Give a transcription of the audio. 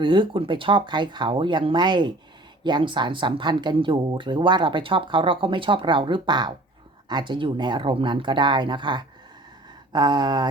รือคุณไปชอบใครเขายังไม่ ยังสานสัมพันธ์กันอยู่ หรือว่าเราไปชอบเขาเราเขาไม่ชอบเราหรือเปล่า อาจจะอยู่ในอารมณ์นั้นก็ได้นะคะ